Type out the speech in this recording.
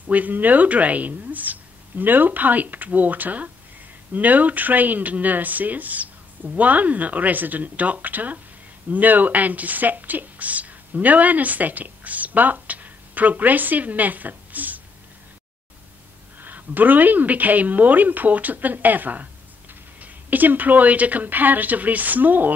With no drains, no piped water, no trained nurses, one resident doctor, no antiseptics, no anaesthetics, but progressive methods. Brewing became more important than ever. It employed a comparatively small